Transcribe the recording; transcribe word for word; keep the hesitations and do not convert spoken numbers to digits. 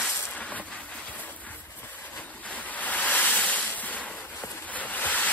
(no speech)